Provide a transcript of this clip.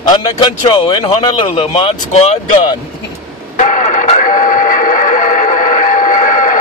Under control in Honolulu, Mod Squad gone.